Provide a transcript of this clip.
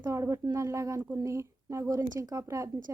తోడబుట్టిన దానిలాగా అనుకుని నా గురించి ఇంకా ప్రార్థన.